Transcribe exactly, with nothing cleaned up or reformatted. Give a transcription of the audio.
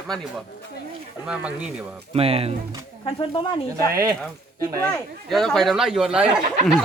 มานี่บ่ มันมาบางนี่นี่บ่ครับ แม่น คันเพิ่นบ่มานี่จะ ไหน พี่กล้วย เดี๋ยวต้องไปทำลายหยดเลย